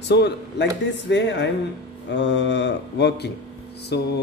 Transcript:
So like this way I'm working. So.